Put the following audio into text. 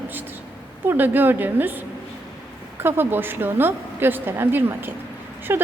Burada gördüğümüz kafa boşluğunu gösteren bir maket. Şurada